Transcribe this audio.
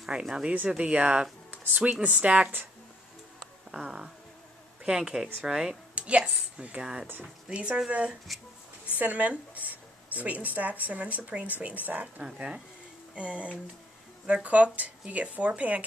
All right, now these are the sweet and stacked pancakes, right? Yes. We got... These are the cinnamon sweet and stacked, cinnamon supreme sweet and stacked. Okay. And they're cooked. You get 4 pancakes.